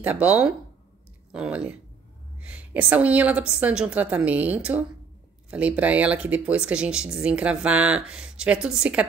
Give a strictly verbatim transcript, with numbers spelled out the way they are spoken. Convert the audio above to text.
Tá bom? Olha, essa unha ela tá precisando de um tratamento. Falei pra ela que depois que a gente desencravar, tiver tudo cicatrizado,